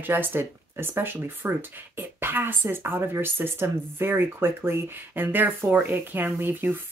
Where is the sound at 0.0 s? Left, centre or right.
Right.